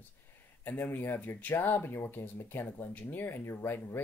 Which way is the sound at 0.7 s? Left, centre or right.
Left.